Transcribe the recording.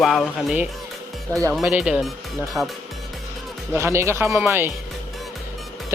วาล์วคันนี้ ก็ยังไม่ได้เดินนะครับ แล้วคันนี้ก็เข้ามาใหม่